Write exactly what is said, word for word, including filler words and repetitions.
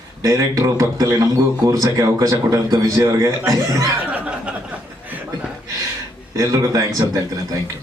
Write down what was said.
ಡೈರೆಕ್ಟ್ರು ಪಕ್ಕದಲ್ಲಿ ನಮಗೂ ಕೂರ್ಸೋಕ್ಕೆ ಅವಕಾಶ ಕೊಟ್ಟಂಥ ವಿಜಯ್ ಅವ್ರಿಗೆ ಎಲ್ರಿಗೂ thanks ಅಂತ ಹೇಳ್ತೀನಿ. Thank you.